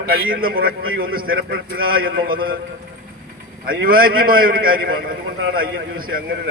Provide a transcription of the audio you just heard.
കഴിയുന്ന മുറയ്ക്ക് ഒന്ന് സ്ഥിരപ്പെടുത്തുക എന്നുള്ളത് അനിവാര്യമായ ഒരു കാര്യമാണ്. അതുകൊണ്ടാണ് INTUC അങ്ങനെ.